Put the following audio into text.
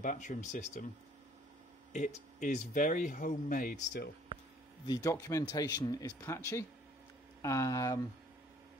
Batrium system, it is very homemade still. The documentation is patchy.